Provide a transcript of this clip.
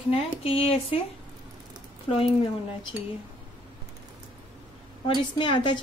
देखना है कि ये ऐसे फ्लोइंग में होना चाहिए। और इसमें आधा।